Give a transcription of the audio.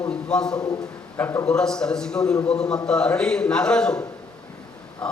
ವಿದ್ವಾಂಸರು ಡಾಕ್ಟರ್ ಗುರುರಾಜ್ ಕರಜಗಿ ಅವರು ಇರ್ಬೋದು, ಮತ್ತು ಅರಳಿ ನಾಗರಾಜ್ ಅವರು.